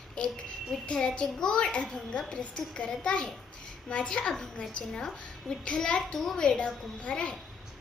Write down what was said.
एक विठ्ठलाचे गोड अभंग प्रस्तुत करत आहे. माझ्या अभंगाचे नाव विठ्ठला तू वेडा कुंभार आहे.